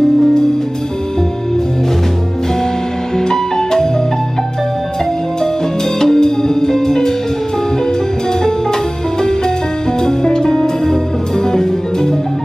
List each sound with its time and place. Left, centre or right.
3.2 s music: centre
5.9 s music: centre
10.0 s music: left